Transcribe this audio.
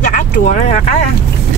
Giá chùa đây là cái.